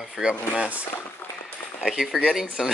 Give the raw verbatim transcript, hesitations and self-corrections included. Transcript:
I forgot my mask. I keep forgetting something.